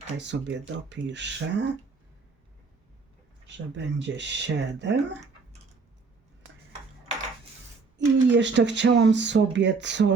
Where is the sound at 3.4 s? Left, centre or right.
Right.